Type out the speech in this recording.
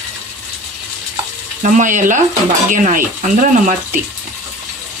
ನಮ್ಮ ಎಲ್ಲ ಭಾಗ್ಯನಾಯಿ ಅಂದ್ರೆ ನಮ್ಮ ಅತ್ತಿ.